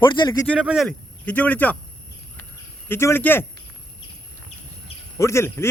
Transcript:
ഓടിച്ചല്ലേ കിച്ചുവിനെപ്പം ചെല്ലേ. കിച്ചു വിളിച്ചോ, കിച്ചു വിളിക്കേ, ഓടിച്ചല്ലേ.